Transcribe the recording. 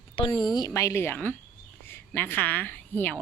ต้นนี้ใบเหลือง นะคะ เหี่ยว